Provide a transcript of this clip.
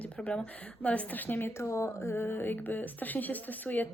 Problemu. No ale strasznie mnie to jakby, strasznie się stresuję.